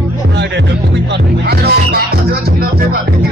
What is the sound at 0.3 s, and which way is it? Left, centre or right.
Music, right.